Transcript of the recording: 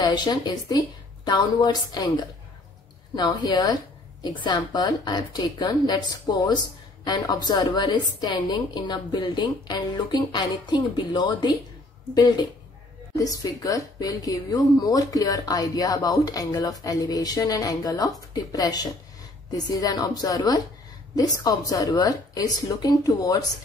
Depression is the downwards angle. Now here example I have taken. Let's suppose an observer is standing in a building and looking anything below the building. This figure will give you more clear idea about angle of elevation and angle of depression. This is an observer. This observer is looking towards